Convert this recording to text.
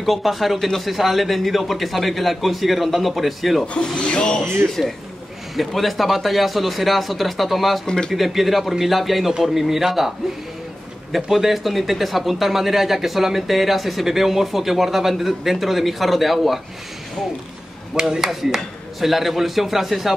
Pájaro que no se sale del nido porque sabe que el halcón sigue rondando por el cielo. Dice, después de esta batalla solo serás otra estatua más convertida en piedra por mi labia y no por mi mirada. Después de esto no intentes apuntar manera, ya que solamente eras ese bebé eumorfo que guardaba dentro de mi jarro de agua. Bueno, dice así. Soy la Revolución Francesa.